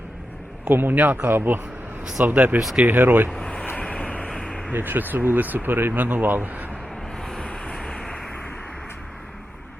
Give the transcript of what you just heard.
Комуняка або Совдепівський герой, якщо цю вулицю перейменували.